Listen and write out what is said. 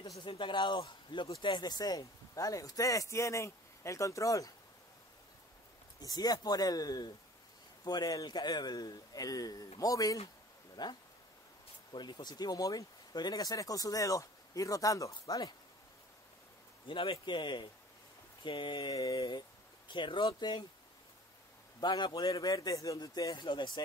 360 grados lo que ustedes deseen, ¿vale? Ustedes tienen el control. Y si es por el móvil, ¿verdad? Por el dispositivo móvil, lo que tiene que hacer es con su dedo ir rotando, ¿vale? Y una vez que roten, van a poder ver desde donde ustedes lo deseen.